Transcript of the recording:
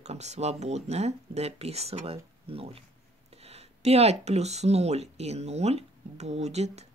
Свободное, дописываю 0. 5 плюс 0 и 0 будет.